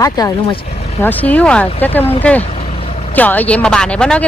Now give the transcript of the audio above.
Quá trời luôn mà nhỏ xíu à, chắc cái trời ơi, vậy mà bà này bà nói cái.